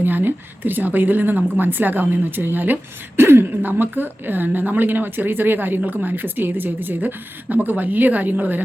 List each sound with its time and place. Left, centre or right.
0.0 s a woman's voice: right
3.2 s a woman's voice: right